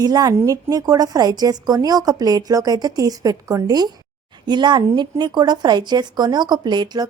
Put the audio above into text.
ఇలా అన్నిటినీ కూడా ఫ్రై చేసుకొని ఒక ప్లేట్లోకి అయితే తీసి పెట్టుకోండి. ఇలా అన్నిటినీ కూడా ఫ్రై చేసుకొని ఒక ప్లేట్లో.